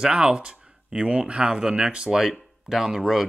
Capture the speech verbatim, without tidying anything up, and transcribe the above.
Out, you won't have the next light down the road.